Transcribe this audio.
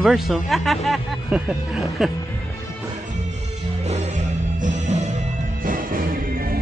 Verse, oh.